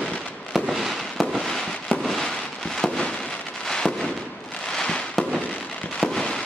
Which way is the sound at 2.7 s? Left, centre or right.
Centre.